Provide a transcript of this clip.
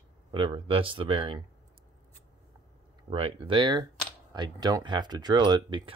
Whatever, that's the bearing right there. I don't have to drill it because